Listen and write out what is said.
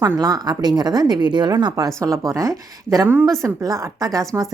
பண்ணலாம் அப்படிங்கிறத இந்த வீடியோவில் நான் சொல்ல போகிறேன். இது ரொம்ப சிம்பிளாக அட்டகாசமாக.